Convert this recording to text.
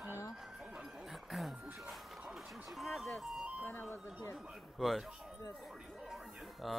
Yeah. I had this when I was a kid. What? This.